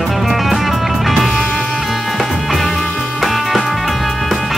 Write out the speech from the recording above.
(no speech)